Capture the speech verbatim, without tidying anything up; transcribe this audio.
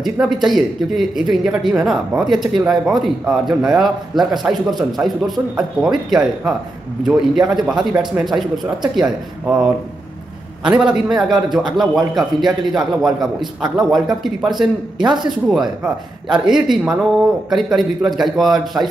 जीतना भी चाहिए, क्योंकि ये जो इंडिया का टीम है ना, बहुत ही अच्छा खेल रहा है, बहुत ही। और जो नया लड़का साई सुदर्शन, साई सुदर्शन आज प्रभावित किया है। हाँ, जो इंडिया का जो बाहरी बैट्समैन साई सुदर्शन अच्छा किया है। और आने वाला दिन में अगर जो अगला वर्ल्ड कप इंडिया के लिए जो अगला वर्ल्ड कप हो, इस अगला वर्ल्ड कप की प्रिपरेशन यहाँ से शुरू हुआ है। हाँ, और ये टीम मानो करीब करीब ऋतुराज गायकवाड़, साई।